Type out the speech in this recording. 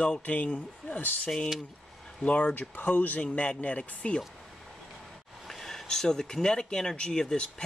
Resulting same large opposing magnetic field. So the kinetic energy of this